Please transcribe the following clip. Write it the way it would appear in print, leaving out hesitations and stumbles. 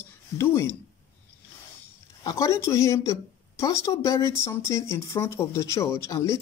doing. According to him, the pastor buried something in front of the church and later